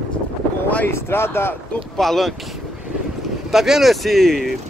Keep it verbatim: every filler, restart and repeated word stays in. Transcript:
Com a estrada do Palanque. Tá vendo esse